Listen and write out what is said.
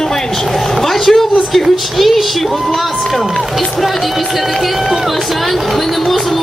Менш. Ваші оплески гучніші, будь ласка. І справді, після таких побажань ми не можемо.